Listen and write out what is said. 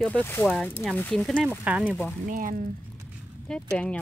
เดี๋ยวไปขั่วยำกินคือในบักขามนี่บ่ แม่น ยายแปงยำ